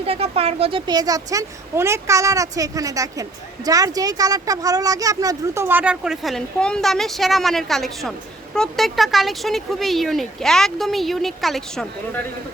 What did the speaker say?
টাকা পার গজে পেয়ে যাচ্ছেন। অনেক কালার আছে এখানে দেখেন, যার যেই কালারটা ভালো লাগে আপনারা দ্রুত অর্ডার করে ফেলেন। কম দামে সেরা মানের কালেকশন, প্রত্যেকটা কালেকশনই খুবই ইউনিক, একদমই ইউনিক কালেকশন। কোনোটারই কিন্তু।